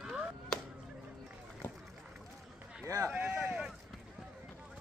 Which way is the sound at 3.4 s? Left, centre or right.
Centre.